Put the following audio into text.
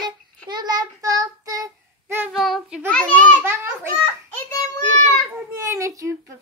Sur la porte devant, tu peux cogner, mais pas rentrer. Aidez-moi. Tu peux cogner, mais tu peux.